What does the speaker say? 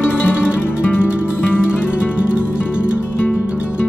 (no speech)